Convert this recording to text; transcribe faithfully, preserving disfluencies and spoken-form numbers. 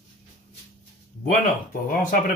Bueno, pues vamos a preparar.